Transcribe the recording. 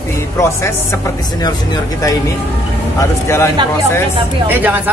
Proses seperti senior-senior kita ini harus jalan proses. Jangan.